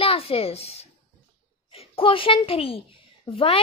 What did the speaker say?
Glasses. Question 3. Why